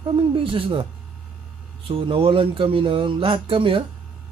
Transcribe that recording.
Maraming beses na. So, nawalan kami ng lahat kami ha.